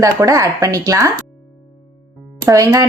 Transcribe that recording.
கூட ஆட் பண்ணிக்கலாம். இப்போ வெங்காயம்.